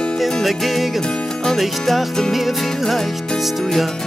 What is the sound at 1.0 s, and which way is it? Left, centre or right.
Music, centre.